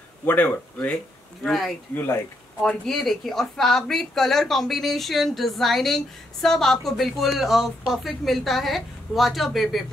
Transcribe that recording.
Whatever way you like. और ये देखिए, और fabric, colour combination, designing सब आपको बिल्कुल परफेक्ट मिलता है वाटर बेबे पे।